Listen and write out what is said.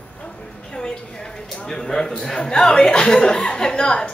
Can't wait to hear everything. You haven't heard them yet? No, yeah, I'm not.